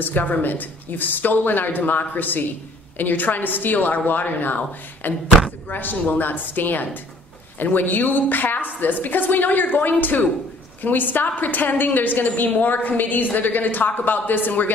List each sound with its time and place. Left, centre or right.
0.0 s a woman's voice: left